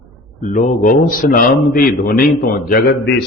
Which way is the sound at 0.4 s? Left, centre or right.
Left.